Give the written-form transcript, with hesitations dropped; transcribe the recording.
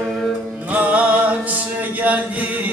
Να ξεγυαλί.